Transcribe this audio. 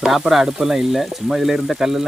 ப்ராப்பராக அடுப்பெல்லாம் இல்லை, சும்மா இதில் இருந்த கல்லெல்லாம்.